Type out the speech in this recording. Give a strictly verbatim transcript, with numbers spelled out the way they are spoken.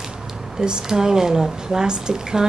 This kind and a plastic kind.